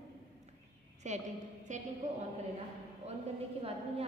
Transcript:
Setting को on कर लेना। ऑन करने के बाद में यहाँ।